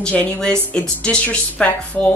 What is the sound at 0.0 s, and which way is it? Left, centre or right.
A woman's voice, centre.